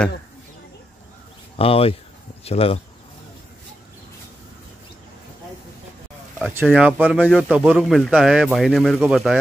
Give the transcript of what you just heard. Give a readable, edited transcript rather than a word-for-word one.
हाँ भाई अच्छा लगा। अच्छा यहाँ पर मैं जो तबरुक मिलता है, भाई ने मेरे को बताया।